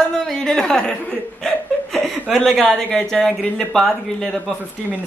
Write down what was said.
അതൊന്നും വീഡിയോയിൽ പറയരുത്. ഉരുളൊക്കെ ആദ്യം കഴിച്ചാൽ ഞാൻ ഗ്രില്ല് പാതി ഗ്രില്ല് ചെയ്തപ്പോൾ 15 മിനിറ്റ്സ്.